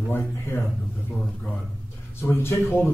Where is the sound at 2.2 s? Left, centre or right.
Left.